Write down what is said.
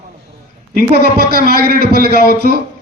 ఇంకొక పక్క నాగిరెడ్డిపల్లి కావచ్చు.